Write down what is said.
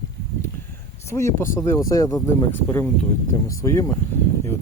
Свої посадив, оце я над ними експериментую, тими своїми. І от.